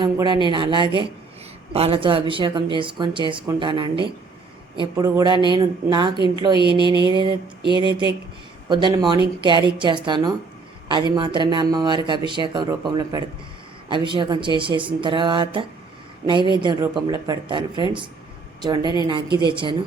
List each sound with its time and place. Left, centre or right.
0.0 s a woman's voice: centre